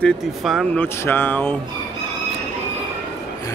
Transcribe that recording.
Ti fanno ciao.